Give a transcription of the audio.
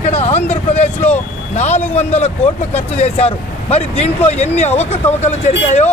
ఇక్కడ ఆంధ్రప్రదేశ్లో 400 కోట్లు ఖర్చు చేశారు. మరి దీంట్లో ఎన్ని అవకతవకలు జరిగాయో.